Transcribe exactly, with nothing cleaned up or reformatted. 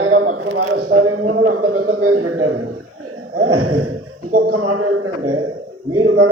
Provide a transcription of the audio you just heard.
పక్కన మారేస్తారేమో అని అంత పెద్ద పేరు పెట్టారు. ఇంకొక మాట ఏమిటంటే మీరు కనుక.